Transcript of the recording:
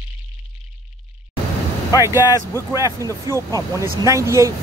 All right, guys, we're graphing the fuel pump on this 98